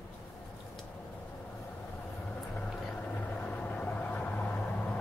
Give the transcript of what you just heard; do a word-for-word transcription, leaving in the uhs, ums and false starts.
(no speech)